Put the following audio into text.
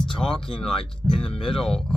Talking like in the middle.